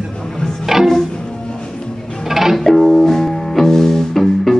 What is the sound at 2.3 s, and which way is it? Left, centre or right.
Music, centre.